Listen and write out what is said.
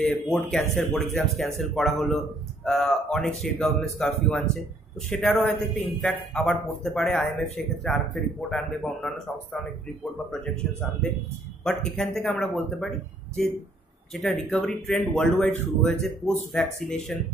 Board exams cancel করা হলো, অনেক state governments curfew আনছে, তো সেটারও হয়তো একটা ইম্প্যাক্ট আবার পড়তে পারে। আইএমএফ সেক্ষেত্রে আরেকটা রিপোর্ট আনবে বা অন্যান্য সংস্থা অনেক রিপোর্ট বা প্রজেকশনস আনবে। বাট এখান থেকে আমরা বলতে পারি যে যেটা recovery trend world wide শুরু হয়েছে পোস্ট ভ্যাকসিনেশন।